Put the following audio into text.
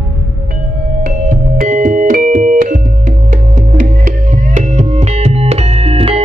(no speech)